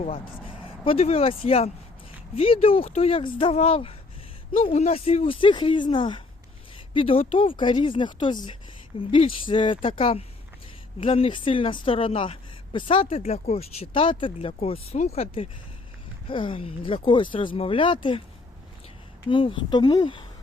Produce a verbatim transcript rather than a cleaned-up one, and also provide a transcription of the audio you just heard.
Подивилась я відео, хто як здавав. Ну, у нас і у всіх різна підготовка, різна, хтось більш е, така для них сильна сторона писати, для когось читати, для когось слухати, е, для когось розмовляти. Ну, тому.